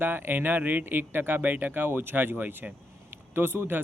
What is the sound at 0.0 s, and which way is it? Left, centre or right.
Speech, right.